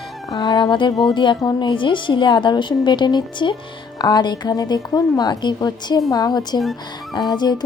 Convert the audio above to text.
আর আমাদের বৌদি এখন এই যে শিলে আদা রসুন বেটে নিচ্ছে। আর এখানে দেখুন মা কী করছে। মা হচ্ছে যেহেতু